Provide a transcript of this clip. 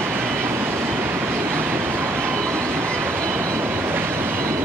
(no speech)